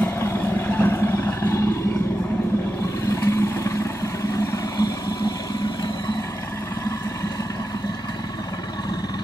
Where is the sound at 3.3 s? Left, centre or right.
Left.